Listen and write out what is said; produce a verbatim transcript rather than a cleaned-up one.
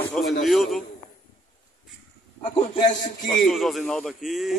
Josenildo. Acontece que Pastor Josinaldo aqui.